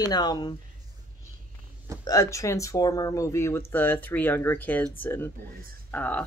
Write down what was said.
A Transformer movie with the three younger kids and